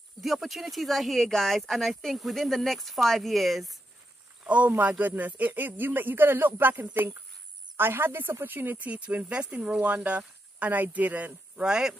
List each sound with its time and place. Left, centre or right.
0.2 s speech: centre
4.5 s speech: right
11.6 s speech: centre